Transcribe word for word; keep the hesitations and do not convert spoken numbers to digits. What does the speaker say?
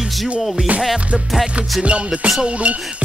You only half the package and I'm the total.